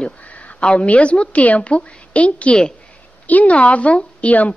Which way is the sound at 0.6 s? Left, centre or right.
Centre.